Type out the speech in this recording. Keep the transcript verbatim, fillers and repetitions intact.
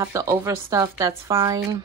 Have to overstuff, that's fine.